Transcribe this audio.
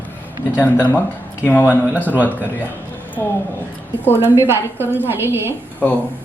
त्याच्यानंतर मग किमा बनवायला सुरुवात करूया. हो, कोलंबी बारीक करून झालेली आहे. हो.